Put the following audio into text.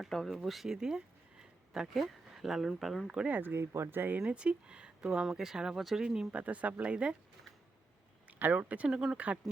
টবে বসিয়ে দিয়ে তাকে লালন পালন করে আজকে এই পর্যায়ে এনেছি। তো আমাকে সারা বছরই নিম পাতা সাপ্লাই দেয়, আর ওর পেছনে কোনো খাটনি।